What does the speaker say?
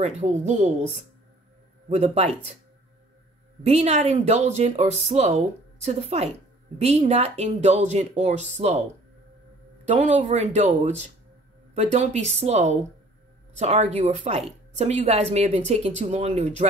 Who lulls with a bite. Be not indulgent or slow to the fight. Be not indulgent or slow. Don't overindulge, but don't be slow to argue or fight. Some of you guys may have been taking too long to address.